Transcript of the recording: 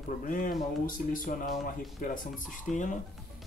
Problema ou selecionar uma recuperação do sistema.